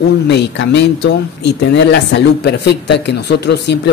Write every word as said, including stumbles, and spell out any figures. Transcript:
Un medicamento y tener la salud perfecta que nosotros siempre.